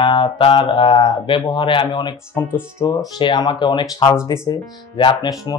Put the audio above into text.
তার ব্যবহারে আমি অনেক সন্তুষ্ট। সে আমাকে অনেক সাহস দিছে যে আপনার সমস্যা।